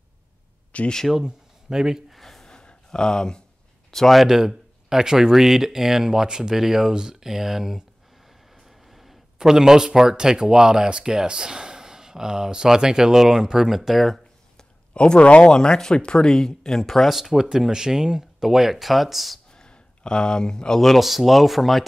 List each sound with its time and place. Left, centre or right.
0.7 s speech: left
1.2 s speech: centre
2.1 s a sound: centre
3.9 s speech: centre
4.2 s a man's voice: centre
14.6 s speech: left; by 17.2 s centre
17.2 s speech: centre
19.5 s a sound: left
20.8 s speech: centre